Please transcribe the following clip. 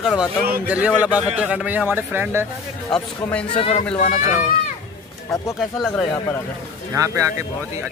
करवाता हूँ। जलियांवाला बाग हत्याकांड में ये हमारे फ्रेंड है, आपको मैं इनसे थोड़ा मिलवाना चाहूँ। आपको कैसा लग रहा है यहाँ पर आकर? यहाँ पे आके बहुत ही।